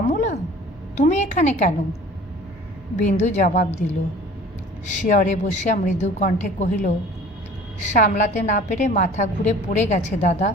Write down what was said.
কমলা, তুমি এখানে কেন? বিন্দু জবাব দিল। শিয়রে বসিয়া মৃদু কণ্ঠে কহিল, সামলাতে না পেরে মাথা ঘুরে পড়ে গেছে দাদা।